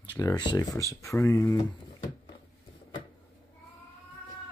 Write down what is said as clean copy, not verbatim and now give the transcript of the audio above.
Let's get our Safer Supreme.